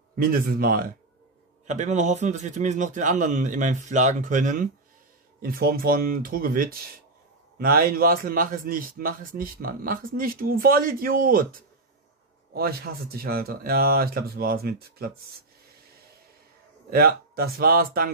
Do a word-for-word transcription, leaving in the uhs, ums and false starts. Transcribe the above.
Mindestens mal. Ich habe immer noch Hoffnung, dass wir zumindest noch den anderen immerhin schlagen können. In Form von Drugovich. Nein, Russell, mach es nicht. Mach es nicht, Mann. Mach es nicht, du Vollidiot. Oh, ich hasse dich, Alter. Ja, ich glaube, das war's mit Platz. Ja, das war's. Danke.